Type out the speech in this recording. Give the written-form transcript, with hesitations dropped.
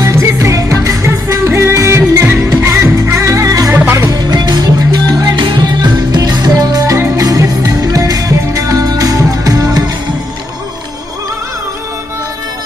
ഇങ്ങോട്ട് മാറി.